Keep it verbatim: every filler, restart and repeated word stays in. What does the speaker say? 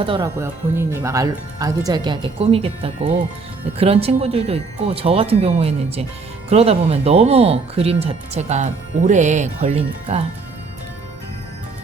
하더라고요. 본인이 막 알- 아기자기하게 꾸미겠다고. 그런 친구들도 있고, 저 같은 경우에는 이제 그러다 보면 너무 그림 자체가 오래 걸리니까.